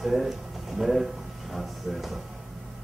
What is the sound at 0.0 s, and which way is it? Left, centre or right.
Speech, centre.